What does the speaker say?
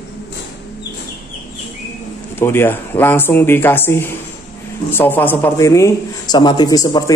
Tuh dia, langsung dikasih sofa seperti ini sama TV seperti